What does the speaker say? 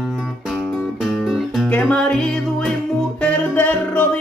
Que marido y mujer de rodillas.